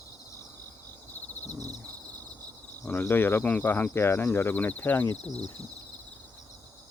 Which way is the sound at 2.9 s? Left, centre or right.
Left.